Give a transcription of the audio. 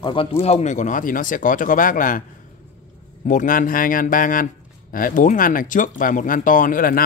Còn con túi hông này của nó thì nó sẽ có cho các bác là một ngăn, hai ngăn, ba ngăn. Đấy, 4 ngăn đằng trước và một ngăn to nữa là 5.